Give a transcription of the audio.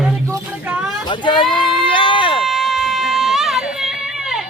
கூப்பிடுக்கா. மச்சான்.